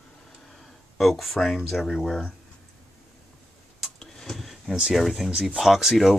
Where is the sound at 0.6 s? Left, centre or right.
Centre.